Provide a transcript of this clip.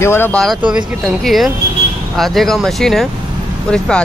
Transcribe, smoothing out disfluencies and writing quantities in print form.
ये वाला 12-24 की टंकी है, आधे का मशीन है और इस पर।